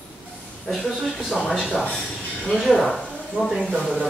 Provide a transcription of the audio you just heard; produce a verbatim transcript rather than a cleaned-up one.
As pessoas que são mais calmas, no geral, não têm tanta